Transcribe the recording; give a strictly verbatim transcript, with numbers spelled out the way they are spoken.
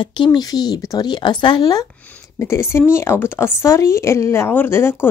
تتحكمي فيه بطريقة سهلة، بتقسمي أو بتقصري العرض ده كله.